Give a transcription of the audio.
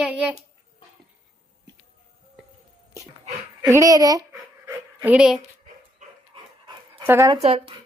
ये ये, इकडे ये रे, इकडे ये. चल घरात चल.